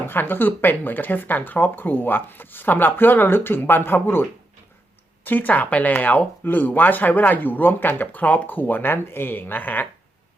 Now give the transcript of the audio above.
ำคัญก็คือเป็นเหมือนกับเทศกาลครอบครัวสำหรับเพื่อระลึกถึงบรรพบุรุษ ที่จากไปแล้ว หรือว่าใช้เวลาอยู่ร่วมกันกับครอบครัวนั่นเองนะฮะ